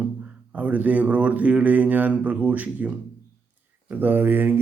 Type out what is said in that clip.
അവിടുത്തെ പ്രവൃത്തികളെ ഞാൻ പ്രഘോഷിക്കും. കർത്താവെ.